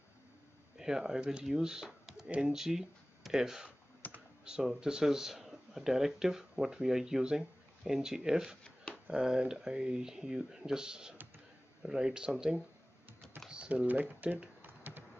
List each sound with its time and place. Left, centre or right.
0.7 s speech: centre
1.9 s computer keyboard: centre
2.5 s speech: centre
4.0 s computer keyboard: left
4.5 s speech: centre
13.5 s typing: centre
13.8 s speech: right
14.6 s typing: right